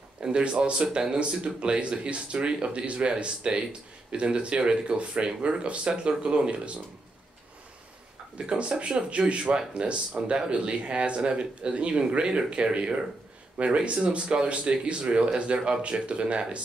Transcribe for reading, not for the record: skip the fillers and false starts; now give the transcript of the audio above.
And there is also a tendency to place the history of the Israeli state within the theoretical framework of settler colonialism. The conception of Jewish whiteness undoubtedly has an even greater carrier when racism scholars take Israel as their object of analysis.